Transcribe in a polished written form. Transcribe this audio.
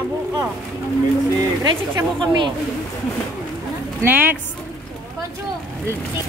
Buko. Grade 6 siya buko mi. Next. Concho.